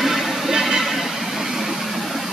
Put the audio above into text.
(no speech)